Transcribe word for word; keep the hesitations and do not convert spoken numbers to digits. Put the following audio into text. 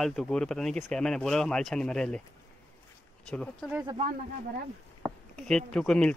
फालतू गोरू पता नहीं किसका है, मैंने बोला हमारी छानी में रह ले। चलो चलो ऐसा बांधना कहाँ पर अब खेत को मिल।